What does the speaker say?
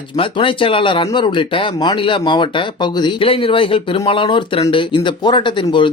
அஜ்மத், துணைச் செயலாளர் அன்வர் உள்ளிட்ட மாநில, மாவட்ட, பகுதி, கிளை நிர்வாகிகள் பெரும்பாலானோர் திரண்டு இந்த போராட்டத்தின் போது.